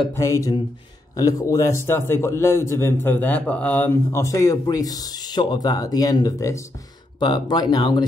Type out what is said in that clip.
Page and look at all their stuff. They've got loads of info there, but I'll show you a brief shot of that at the end of this. But right now I'm going to